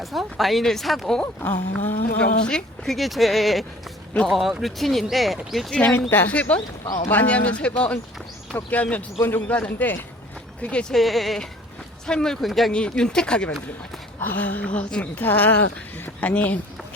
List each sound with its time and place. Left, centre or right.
0.0 s speech: centre
1.4 s a woman's voice: left
2.4 s speech: centre
5.7 s a woman's voice: centre
10.9 s speech: centre
14.2 s a woman's voice: left